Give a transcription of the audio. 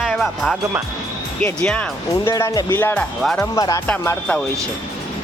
એવા ભાગમાં કે જ્યાં ઉંદરડા ને બિલાડા વારંવાર આટા મારતા હોય છે.